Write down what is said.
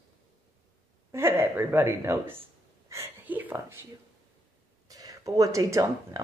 And everybody knows he fucks you. But what they don't know